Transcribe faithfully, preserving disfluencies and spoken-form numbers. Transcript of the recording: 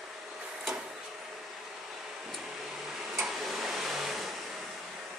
(no speech)